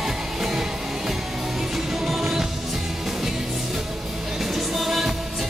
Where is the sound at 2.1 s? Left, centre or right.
Centre.